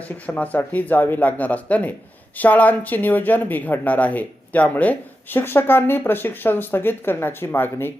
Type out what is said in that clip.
शिक्षणासाठी जावे लागणार असल्याने शाळांचे नियोजन बिघडणार आहे. त्यामुळे शिक्षकांनी प्रशिक्षण स्थगित करण्याची मागणी.